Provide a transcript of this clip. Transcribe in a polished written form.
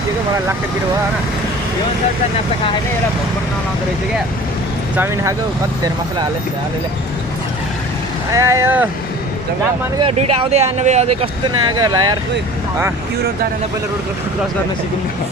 मलाई लाग्छ पिरो भयो होइन। यो अनुसार चाहिँ नास्ता खाएन, यसलाई भोक पनि नलाउँदो रहेछ क्या। चाउमिन खाएको कति धेरै मसला हाल्यो हाल्यो। आयो जाम भनेको दुइटा आउँदै आएन भए अझै कस्तो नआएको होला यार। युरोप जानलाई पहिला रोड क्रस गर्न सिकौँ।